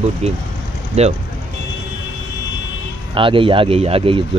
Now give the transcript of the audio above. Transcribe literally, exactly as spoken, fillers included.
बुढ़ी दो आ गई आ गई आ गई।